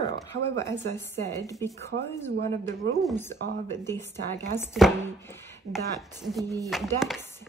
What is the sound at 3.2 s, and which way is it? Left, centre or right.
Speech, centre.